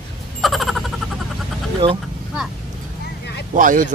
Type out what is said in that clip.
Yo. What? What are you?